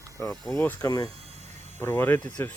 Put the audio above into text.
Полосками, проварити це.